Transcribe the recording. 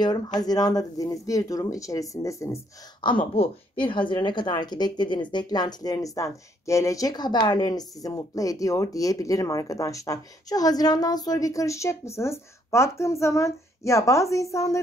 Haziran'da dediğiniz bir durum içerisindesiniz. Ama bu 1 Haziran'a kadarki beklediğiniz beklentilerinizden gelecek haberleriniz sizi mutlu ediyor diyebilirim arkadaşlar. Şu Haziran'dan sonra bir karışacak mısınız? Baktığım zaman ya bazı insanlar